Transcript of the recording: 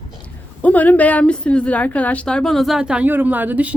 Umarım beğenmişsinizdir arkadaşlar. Bana zaten yorumlarda